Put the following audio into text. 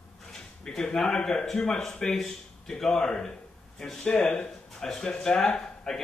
because now I've got too much space to guard. Instead, I step back, I get